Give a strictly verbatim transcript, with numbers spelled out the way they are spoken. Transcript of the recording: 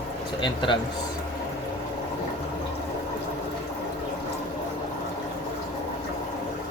Sa entrance.